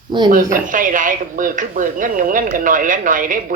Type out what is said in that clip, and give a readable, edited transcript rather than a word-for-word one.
มื้อนี้ก็ เบิกมันใส่หลายก็เบิกคือเบิกเงินกับเงินก็น้อยและน้อยได้